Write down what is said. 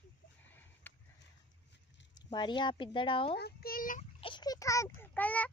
बारिया, आप इधर आओ। इसके।